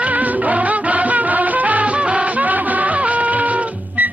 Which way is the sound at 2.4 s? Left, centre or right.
Right.